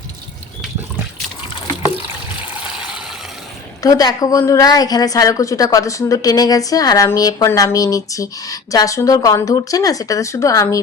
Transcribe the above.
তো দেখো বন্ধুরা, এখানে সারু কচুটা কত সুন্দর টেনে গেছে, আর আমি এরপর নামিয়ে নিচ্ছি। যা সুন্দর গন্ধ উঠছে না, সেটা তো শুধু আমি।